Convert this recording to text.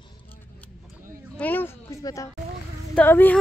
नहीं, कुछ बताओ। तो अभी।